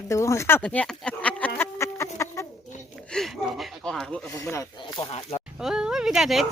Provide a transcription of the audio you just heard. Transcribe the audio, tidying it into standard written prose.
ดูของเขาเนี่ย ข้อหาไม่ได้ข้อหา โอ้ยไม่ได้เลย